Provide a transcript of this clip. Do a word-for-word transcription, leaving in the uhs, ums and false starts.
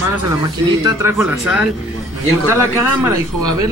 Manos a la maquinita, trajo la sal. Y está la cámara, hijo, a ver.